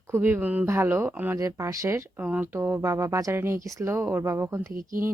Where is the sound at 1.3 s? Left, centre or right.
Right.